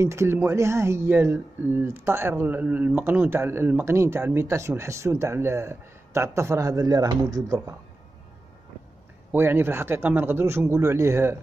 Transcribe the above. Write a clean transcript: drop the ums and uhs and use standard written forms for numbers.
نتكلموا عليها هي الطائر المقنون تاع المقنين تاع ال mutation، الحسون تاع الطفرة هذا اللي راه موجود دركا. ويعني في الحقيقة ما نقدروش نقولوا عليه.